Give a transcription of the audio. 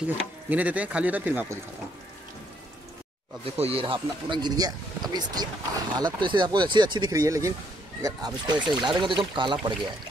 ठीक है, गिरने देते हैं, खाली होता है फिर मैं आपको दिखाता हूँ। अब देखो ये रहा अपना पूरा गिर गया। अब इसकी हालत तो ऐसे आपको अच्छी अच्छी दिख रही है, लेकिन अगर आप इसको ऐसे हिला देंगे तो एकदम काला पड़ गया है।